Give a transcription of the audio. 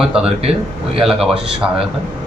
তাদেরকে ওই এলাকাবাসীর সহায়তায়।